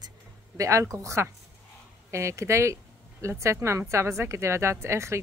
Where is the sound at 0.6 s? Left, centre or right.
Right.